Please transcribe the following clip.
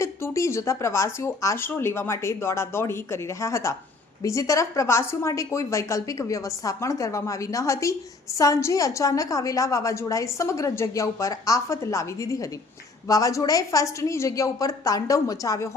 તૂટી જતા પ્રવાસીઓ આશરો લેવા માટે દોડાદોડી કરી રહ્યા હતા. બીજી તરફ પ્રવાસીઓ માટે કોઈ વૈકલ્પિક વ્યવસ્થા પણ કરવામાં આવી ન હતી. સાંજે અચાનક આવેલા વાવાઝોડાએ સમગ્ર જગ્યા ઉપર આફત લાવી દીધી હતી. વાવાઝોડાએ ફેસ્ટની જગ્યા ઉપર તાંડવ મચાવ્યો.